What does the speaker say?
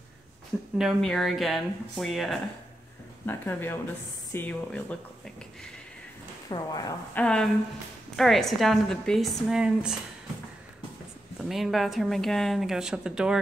No mirror again. We not gonna be able to see what we look like for a while. All right, so down to the basement, the main bathroom again. I gotta shut the door.